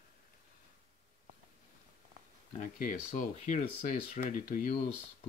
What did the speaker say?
Okay, so here it says ready to use.